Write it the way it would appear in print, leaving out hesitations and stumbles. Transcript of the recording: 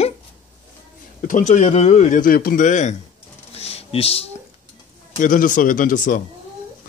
던져 얘를. 얘도 예쁜데. 이씨. 왜 던졌어? 왜 던졌어?